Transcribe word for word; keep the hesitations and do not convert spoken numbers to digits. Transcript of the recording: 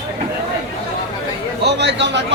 ও ভাই।